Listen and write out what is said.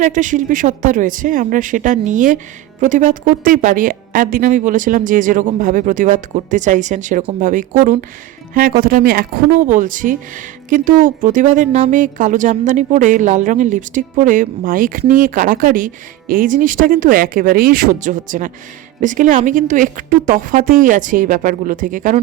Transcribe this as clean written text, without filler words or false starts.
একটা শিল্পী সত্তা রয়েছে, আমরা সেটা নিয়ে প্রতিবাদ করতেই পারি। একদিন আমি বলেছিলাম যে যেরকমভাবে প্রতিবাদ করতে চাইছেন সেরকমভাবেই করুন। হ্যাঁ, কথাটা আমি এখনও বলছি, কিন্তু প্রতিবাদের নামে কালো জামদানি পরে লাল রঙের লিপস্টিক পরে মাইক নিয়ে কাড়াকাড়ি, এই জিনিসটা কিন্তু একেবারেই সহ্য হচ্ছে না। বেসিক্যালি আমি কিন্তু একটু তফাতেই আছি এই ব্যাপারগুলো থেকে, কারণ।